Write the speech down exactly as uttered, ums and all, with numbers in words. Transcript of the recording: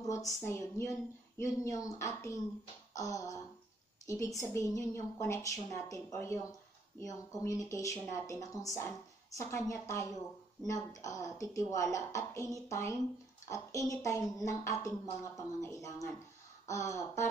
Roots na yun, yun, yun yung ating, uh, ibig sabihin, yun yung connection natin or yung, yung communication natin na kung saan sa kanya tayo nagtitiwala uh, at any time, at any time ng ating mga pangangailangan. Uh, para